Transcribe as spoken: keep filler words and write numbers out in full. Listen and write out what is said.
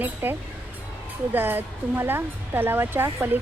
Connect आहे. तो जा तुम्हाला तलावाच्या पलीकडे.